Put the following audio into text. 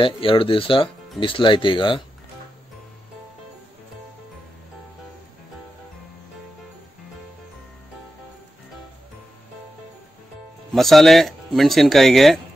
2 ದಿವಸ ಬಿಸಿಲಾಯ್ತು. ಈಗ ಮಸಾಲೆ ಮೆಣಸಿನ್ಕಾಯಿಗೆ.